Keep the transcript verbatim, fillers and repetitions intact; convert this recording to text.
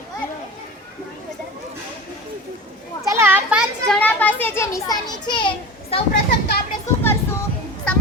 ચલો, આ પાંચ જણા પાસે જે નિશાની છે, સૌપ્રથમ તો આપણે શું કરશું?